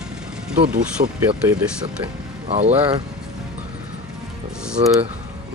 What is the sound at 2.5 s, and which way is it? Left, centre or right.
Speech, right.